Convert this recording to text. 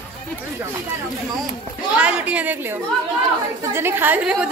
खाए जुटी है, देख लियो। कुछ जने खाए जुटे, कुछ।